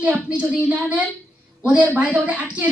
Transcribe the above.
আপনি যদি না নেন, ওদের বাইরে ওদের আটকে।